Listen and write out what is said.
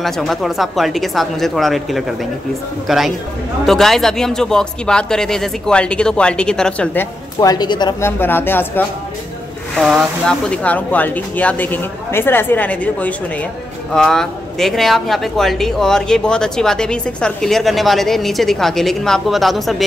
चाहूँगा थोड़ा सा आप क्वालिटी के साथ मुझे थोड़ा रेट क्लियर कर देंगे प्लीज़, कराएंगे। तो गाइज अभी हम जो बॉक्स की बात कर रहे थे जैसे क्वालिटी की, तो क्वालिटी की तरफ चलते हैं। क्वालिटी की तरफ में हम बनाते हैं आज का। मैं आपको दिखा रहा हूँ क्वालिटी, ये आप देखेंगे। नहीं सर ऐसे ही रहने दीजिए, कोई इशू नहीं है। देख रहे हैं आप यहाँ पे क्वालिटी, और ये बहुत अच्छी बात है। अभी इसे सर क्लियर करने वाले थे नीचे दिखा के, लेकिन मैं आपको बता दूं सर।